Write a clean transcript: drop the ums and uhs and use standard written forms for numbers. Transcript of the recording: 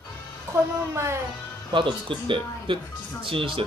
この前。あと作って、で、チンして。